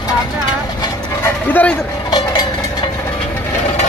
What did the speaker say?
इधर इधर।